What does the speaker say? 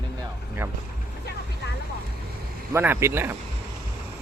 นึงแล้ว ครับ ไม่ใช่เขาปิดร้านแล้วบอก ว่าน่าปิดนะครับ